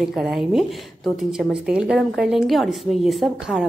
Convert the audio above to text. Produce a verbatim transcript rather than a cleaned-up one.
कढ़ाई में दो तीन चम्मच तेल गरम कर लेंगे और इसमें ये सब खारा।